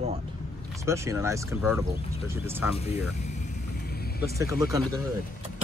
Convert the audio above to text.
Want, especially in a nice convertible, especially this time of year. Let's take a look under the hood.